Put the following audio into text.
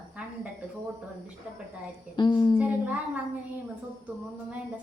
കണ്ടിട്ട് ഫോട്ടോ കണ്ട് ഇഷ്ടപ്പെട്ടായിരിക്കും. ചില അങ്ങനെയാണ്, സ്വത്തും ഒന്നും വേണ്ട.